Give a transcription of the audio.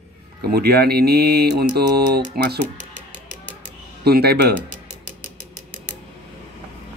Kemudian ini untuk masuk turntable.